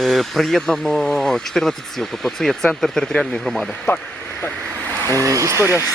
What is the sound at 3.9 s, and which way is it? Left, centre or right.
Speech, left.